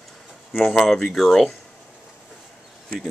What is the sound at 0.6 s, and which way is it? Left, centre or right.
Speech, centre.